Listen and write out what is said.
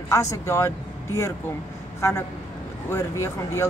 As ek daar deurkom, gaan ek oorweeg om deel.